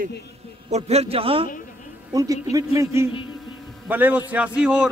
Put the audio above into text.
और फिर जहां उनकी कमिटमेंट थी, भले वो सियासी हो।